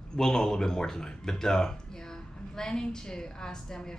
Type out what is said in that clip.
We'll know a little bit more tonight, but Yeah, I'm planning to ask them if